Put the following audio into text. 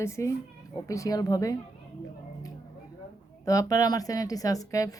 অফিসিয়ালভাবে। তো আপনারা আমার চ্যানেলটি সাবস্ক্রাইব।